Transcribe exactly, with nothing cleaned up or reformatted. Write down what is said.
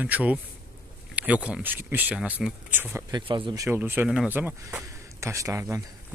Çoğu yok olmuş gitmiş yani, aslında çok, pek fazla bir şey olduğu söylenemez ama taşlardan.